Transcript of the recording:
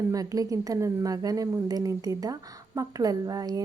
ನನ್ನ ಮಗಳಿಗಿಂತ ನನ್ನ ಮಗನೇ ಮುಂದೆ ನಿಂತಿದ್ದ. ಮಕ್ಕಳಲ್ವಾ.